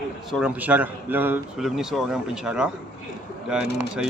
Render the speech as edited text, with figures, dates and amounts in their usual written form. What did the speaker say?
Seorang pensyarah. Beliau sebelum ni seorang pensyarah dan saya